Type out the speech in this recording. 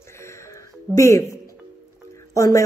Beef. On my